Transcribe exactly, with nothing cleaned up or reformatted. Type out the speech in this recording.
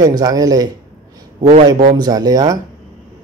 Engzah nge lei? Wawai bawm za lei a.